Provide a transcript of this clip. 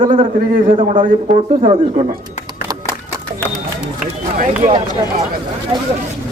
ప్రజలందరూ తెలియజేసే విధంగా ఉండాలని చెప్పి కోరుతూ సెలవు తీసుకున్నాం.